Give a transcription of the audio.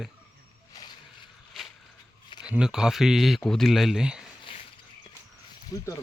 ಇನ್ನು ಕಾಫಿ ಕೂದಿಲ್ಲ ಇಲ್ಲಿ.